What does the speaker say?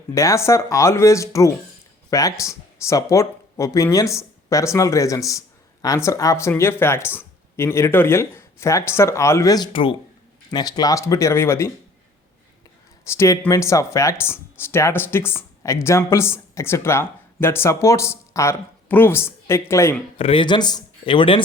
Dash are always true. Facts, support, opinions, personal reasons. Answer option A, facts. In editorial, facts are always true. Next last bit 20వది. Statements of facts, statistics, examples, etcetera that supports or proves a claim. Reasons, evidence.